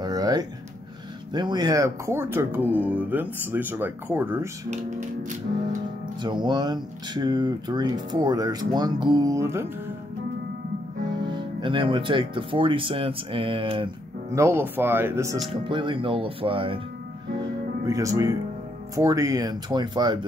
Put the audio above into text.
All right. Then we have quarter gulden. So these are like quarters. So 1, 2, 3, 4. There's one gulden. And then we'll take the 40 cents and nullify. This is completely nullified because we 40 and 25